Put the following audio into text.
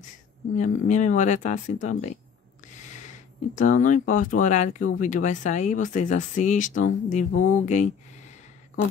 Minha memória tá assim também. Então, não importa o horário que o vídeo vai sair, vocês assistam, divulguem.